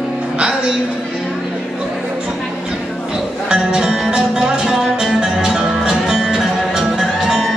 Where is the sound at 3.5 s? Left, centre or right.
Centre.